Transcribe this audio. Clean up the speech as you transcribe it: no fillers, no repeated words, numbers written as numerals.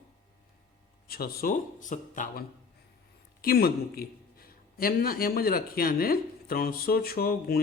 657. કિંમત મૂકીએ, એમના એમ જ રાખીએ અને 306 ગુણ્યા.